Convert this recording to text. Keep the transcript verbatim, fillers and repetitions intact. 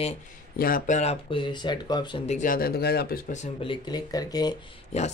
यहाँ पर आपको रीसेट का ऑप्शन दिख जाता है। तो गाइस आप इस पर सिंपली क्लिक करके यहाँ।